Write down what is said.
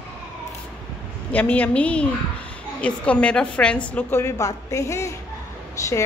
Yummy yummy. इसको मेरा friends लोग को भी बांटते हैं, शेयर।